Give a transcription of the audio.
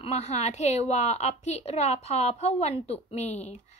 Mahādevā abhilābhā bhavantu me.